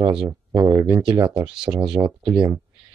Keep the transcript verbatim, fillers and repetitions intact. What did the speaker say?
Сразу, ой, вентилятор сразу от клемм.